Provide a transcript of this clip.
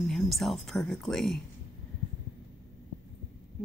Himself perfectly.